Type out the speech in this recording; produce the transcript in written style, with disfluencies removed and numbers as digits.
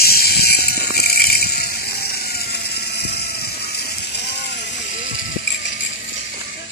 (no speech)